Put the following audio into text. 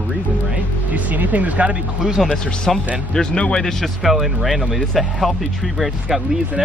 a reason, right? Do you see anything? There's got to be clues on this or something. There's no way this just fell in randomly. This is a healthy tree branch. It's got leaves and